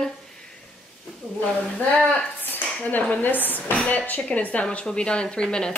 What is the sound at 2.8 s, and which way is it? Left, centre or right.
A woman's voice, left.